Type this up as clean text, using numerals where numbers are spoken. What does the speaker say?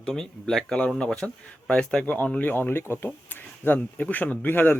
একদমই black colour ওড়না পাচ্ছেন। প্রাইস থাকবে অনলি অনলি কত জান? 2100 না, 2000।